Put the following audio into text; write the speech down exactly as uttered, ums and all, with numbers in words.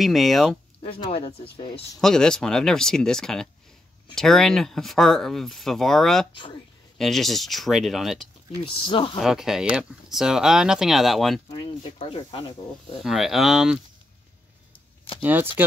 Mayo. There's no way that's his face. Look at this one. I've never seen this kind of. Terran Far Favara. And it just is traded on it. You suck. Okay, yep. So, uh, nothing out of that one. I mean, the cards are kind of cool, but... Alright, um... Yeah, let's go.